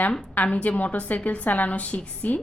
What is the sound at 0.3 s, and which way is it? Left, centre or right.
A woman's voice, left.